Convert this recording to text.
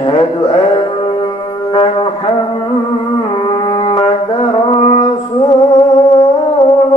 أشهد أن محمدا رسول.